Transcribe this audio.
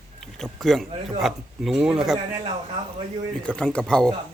กับเครื่องจะผัดหนูนะครับ มีกับทั้งกะเพรา